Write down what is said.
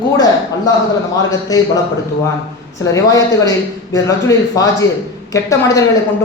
கூட அல்லாஹ் அந்த மார்க்கத்தை பலப்படுத்துவான். சில ரிவாயத்துகளில் ரஜுலில் ஃபாஜிர், கெட்ட மனிதர்களை கொண்டு.